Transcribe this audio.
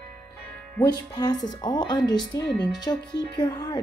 which passes all understanding, shall keep your hearts.